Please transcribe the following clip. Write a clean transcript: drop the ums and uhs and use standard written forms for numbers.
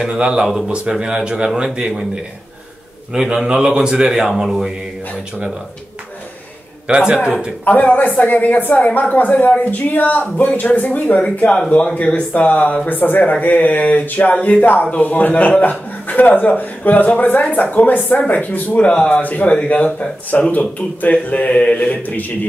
Dall'autobus per venire a giocare lunedì, quindi noi non lo consideriamo lui come giocatore. Grazie a tutti. A me non resta che ringraziare Marco Maselli della regia, voi che ci avete seguito e Riccardo anche questa sera che ci ha allietato con la sua presenza. Come sempre, chiusura dedicata a te. Saluto tutte le lettrici di